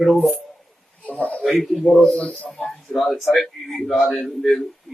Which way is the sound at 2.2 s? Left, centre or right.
Left.